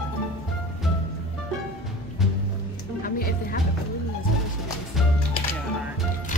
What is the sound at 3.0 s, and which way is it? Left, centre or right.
Music, left.